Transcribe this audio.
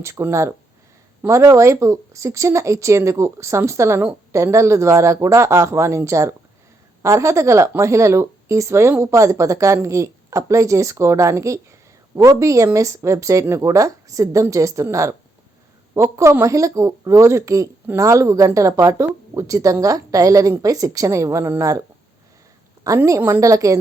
ఎంచుకున్నారు. మరోవైపు శిక్షణ ఇచ్చేందుకు సంస్థలను టెండర్ల ద్వారా కూడా ఆహ్వానించారు. అర్హత గల మహిళలు ఈ స్వయం ఉపాధి పథకానికి అప్లై చేసుకోవడానికి OBMS వెబ్సైట్ను కూడా సిద్ధం చేస్తున్నారు. ఒక్కో మహిళకు రోజుకి 4 గంటల పాటు ఉచితంగా టైలరింగ్పై శిక్షణ ఇవ్వనున్నారు. అన్ని మండల కేంద్ర.